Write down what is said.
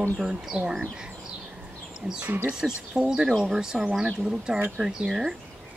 Burnt orange. And see, this is folded over, so I want it a little darker here.